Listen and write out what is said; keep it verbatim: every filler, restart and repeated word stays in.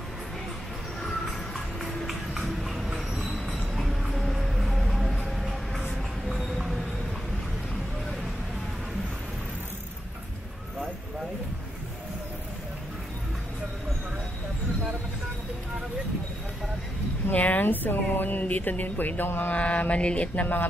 Yan, so nandito din po itong mga maliliit na mga